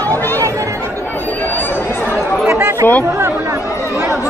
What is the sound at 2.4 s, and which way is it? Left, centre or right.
Chatter, right.